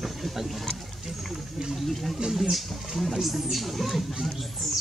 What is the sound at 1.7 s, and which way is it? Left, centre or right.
Speech, centre.